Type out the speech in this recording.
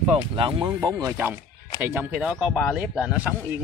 Phải không? Là ông mướn 4 người trồng, thì trong khi đó có 3 clip là nó sống yên.